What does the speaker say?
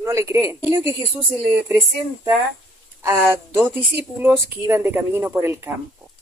No le creen. Es lo que Jesús se le presenta a dos discípulos que iban de camino por el campo.